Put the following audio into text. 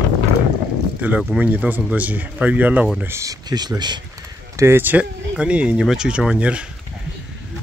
དེ་ལ་སྒོར་མོ་2000 3000ཞིག་པའིབ་ཡར་ལ་འོ་ན་ཁྱི་ཤི་ལ་ཤི་སྤྲད་བྱས། ཨ་ནི་ཉི་མ་10་15ཉར།